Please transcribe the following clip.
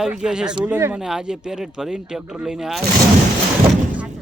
આવી ગયા છે સોલનમાં ને આજે પેરેટ ભરીને ટ્રેક્ટર લઈને આવ્યા છે.